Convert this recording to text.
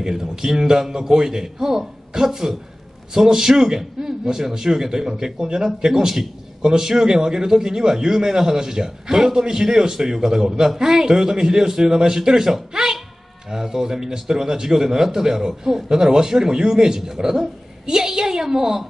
けれども、禁断の恋で、かつその祝言、わしらの祝言と今の結婚じゃな、結婚式、この祝言を挙げるときには有名な話じゃ。豊臣秀吉という方がおるな。豊臣秀吉という名前知ってる人？はい。ああ、当然みんな知ってるわな、授業で習ったであろう。なんならわしよりも有名人だからな。いやいやいや、もう。